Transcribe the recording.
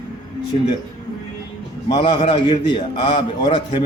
Şimdi Malahır'a girdi ya abi, ora temiz.